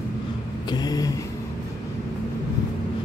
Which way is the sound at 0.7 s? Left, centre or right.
Centre.